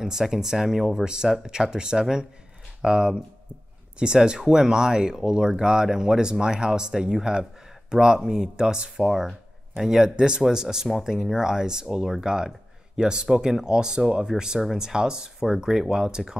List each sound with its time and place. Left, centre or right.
0.0 s speech: centre
9.0 s speech: centre